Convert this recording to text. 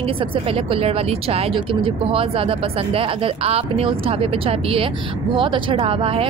सबसे पहले कुल्हड़ वाली चाय, जो कि मुझे बहुत ज़्यादा पसंद है। अगर आपने उस ढाबे पर चाय पी है, बहुत अच्छा ढाबा है।